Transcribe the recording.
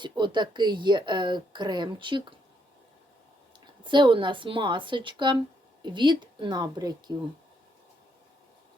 Отакий кремчик. Це у нас масочка від набряків.